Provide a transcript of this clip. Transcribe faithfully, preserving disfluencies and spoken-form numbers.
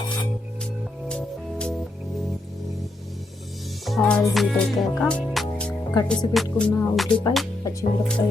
Oil heat ఎక్కాక కట్టేసి పెట్టుకున్న ఉల్లిపాయ, పచ్చిమిరపకాయ.